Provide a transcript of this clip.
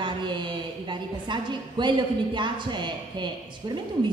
I vari passaggi. Quello che mi piace è che sicuramente un